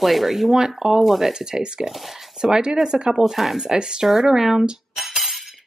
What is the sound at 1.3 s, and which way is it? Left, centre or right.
Speech, centre.